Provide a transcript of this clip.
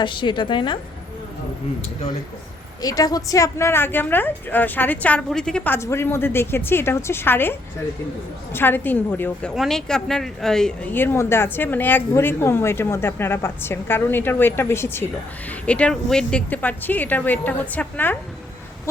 আসছে এটা, তাই না? এটা অনেক কম। এটা হচ্ছে আপনার আগে আমরা 4.5 ভরি থেকে 5 ভরির মধ্যে দেখেছি, এটা হচ্ছে 3.5 ভরি। 3.5 ভরি। ওকে, অনেক আপনার ইয়ের মধ্যে আছে, মানে 1 ভরি কম ওয়েটের মধ্যে আপনারা পাচ্ছেন, কারণ এটার ওয়েটটা বেশি ছিল। এটার ওয়েট দেখতে পাচ্ছি, এটার ওয়েটটা হচ্ছে আপনার।